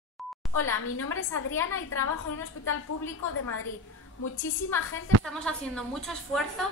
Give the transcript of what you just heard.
Hola, mi nombre es Adriana y trabajo en un hospital público de Madrid. Muchísima gente estamos haciendo mucho esfuerzo.